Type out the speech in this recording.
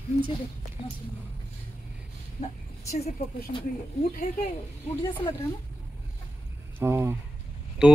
नीचे देखो कितना सुंदर ना, अच्छे से प्रोपोर्शन। ऊँट है क्या? ऊँट जैसा लग रहा है ना? हाँ। तो।